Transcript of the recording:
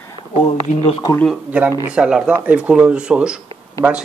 O Windows kurulu gelen bilgisayarlarda ev kullanıcısı olur. Ben